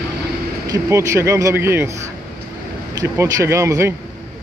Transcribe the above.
Que ponto chegamos, amiguinhos? Que ponto chegamos, hein?